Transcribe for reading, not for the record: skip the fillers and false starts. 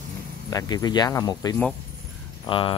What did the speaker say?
Đang kêu cái giá là 1 tỷ 1.